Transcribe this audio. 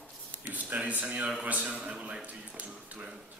If there is any other question, I would like to end.